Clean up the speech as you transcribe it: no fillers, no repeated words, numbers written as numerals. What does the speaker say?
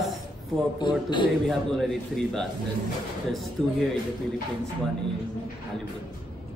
For today, we have already three buses. There's two here in the Philippines, one in Hollywood.